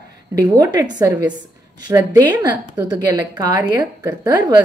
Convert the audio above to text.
Devoted service, श्रद्धेन तूं तुगेलें कार्य करतर.